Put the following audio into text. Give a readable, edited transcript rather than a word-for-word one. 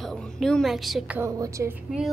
New Mexico, which is really